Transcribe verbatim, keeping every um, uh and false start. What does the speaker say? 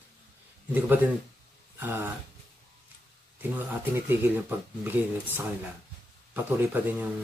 Hindi ko pa din uh, tinu- uh, tinitigil yung pagbigay nito sa kanila. Patuloy pa din yung